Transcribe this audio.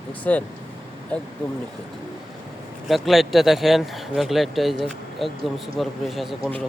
দেখছেন, একদম নিখুঁত। ব্যাকলাইটটা দেখেন, ব্যাকলাইটটা এই যে একদম সুপার ফ্রেশ আছে, কোনো।